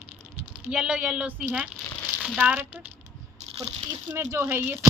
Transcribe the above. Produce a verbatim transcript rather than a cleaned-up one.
Yellow yellow सी है dark, और इसमें जो है ये।